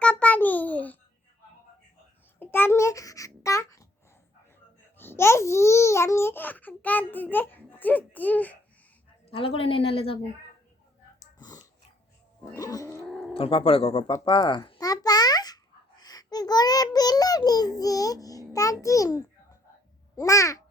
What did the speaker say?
পানি। এটা আমি এই আমি ভালো করে নে, নালে যাবো। তোমার পাপারে কক পাপা। পাপা, আমি করে বিলে নিয়েছি তাকিম না।